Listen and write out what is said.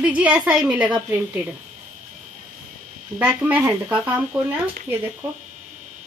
भी जी ऐसा ही मिलेगा प्रिंटेड, बैक में हैंड का काम कोन्या, ये देखो।